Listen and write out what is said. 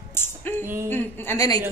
And then I